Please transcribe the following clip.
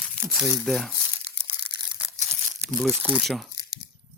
Це йде блискуча.